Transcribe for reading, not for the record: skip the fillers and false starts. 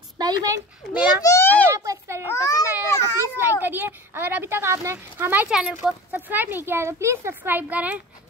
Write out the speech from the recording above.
Experiment मेरा। अगर आपको एक्सपेरिमेंट पसंद आया है तो प्लीज़ लाइक करिए। अगर अभी तक आपने हमारे चैनल को सब्सक्राइब नहीं किया है तो प्लीज़ सब्सक्राइब करें।